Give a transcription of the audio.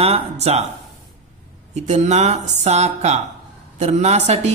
जा, इथं ना सा का, तर नासाठी.